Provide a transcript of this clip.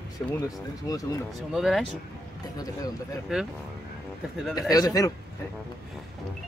Segundo, segundo, segundo. Segundo de la ESO. Tercero, tercero, tercero. Tercero. Tercero de la ESO. Tercero, tercero.